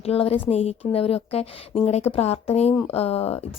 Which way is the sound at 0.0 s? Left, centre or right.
Left.